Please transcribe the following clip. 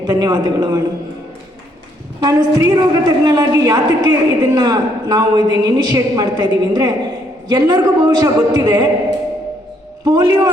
ಧನ್ಯವಾದಗಳು ಮೇಡಮ್. ನಾನು ಸ್ತ್ರೀ ರೋಗ ತಜ್ಞಳಾಗಿ ಯಾತಕ್ಕೆ ನಾವು ಇದನ್ನು ಇನಿಷಿಯೇಟ್ ಮಾಡ್ತಾ ಇದ್ದೀವಿ ಅಂದರೆ, ಎಲ್ಲರಿಗೂ ಬಹುಶಃ ಗೊತ್ತಿದೆ, ಪೋಲಿಯೋ.